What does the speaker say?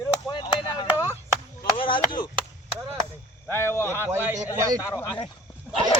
Point લઈને આવજો હો. કવર આપજો. લાય એવો હાથ લાય, એક point, એક point. તારો હાથ.